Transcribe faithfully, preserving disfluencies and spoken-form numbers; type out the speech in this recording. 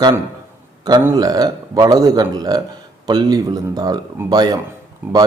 கண் கண்ணில் வலது கண்ணில் பல்லி விழுந்தால் பயம்.